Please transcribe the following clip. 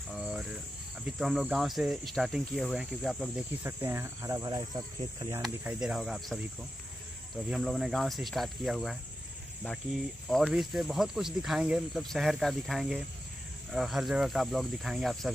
और अभी तो हम लोग गांव से स्टार्टिंग किए हुए हैं, क्योंकि आप लोग देख ही सकते हैं हरा भरा सब खेत खलिहान दिखाई दे रहा होगा आप सभी को। तो अभी हम लोगों ने गांव से स्टार्ट किया हुआ है। बाकी और भी इस पर बहुत कुछ दिखाएंगे, मतलब शहर का दिखाएंगे, हर जगह का ब्लॉग दिखाएंगे आप सभी।